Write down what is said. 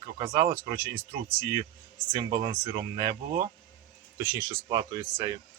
Оказалось, коротше, інструкції з цим балансиром не було, точніше, з платою з цією.